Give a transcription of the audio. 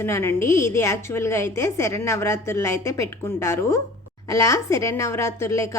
ఇది యాక్చువల్గా అయితే శరన్నవరాత్రులు అయితే పెట్టుకుంటారు. అలా శరన్నవరాత్రులే.